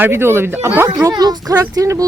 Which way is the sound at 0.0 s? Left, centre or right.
Right.